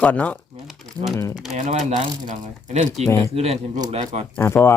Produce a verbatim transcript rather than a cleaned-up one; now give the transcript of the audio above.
ก่อนเนาะ แม่น อืม แม่นว่าดังพี่น้องเอ้ยเรื่องจริงก็คือเรื่องที่ลูกได้ก่อน อ่าเพราะว่า